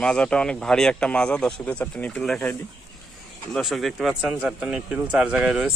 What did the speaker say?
মাজাটা অনেক ভারী একটা মাজা। দর্শকদের চারটা নিপিল দেখাই দিই। দর্শক দেখতে পাচ্ছেন চারটা নিপিল চার জায়গায় রয়েছে।